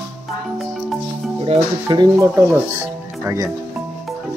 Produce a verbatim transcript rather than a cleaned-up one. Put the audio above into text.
ଏଇଟା ହେଉଛି feeding bottle ଅଛି। ଆଜ୍ଞା।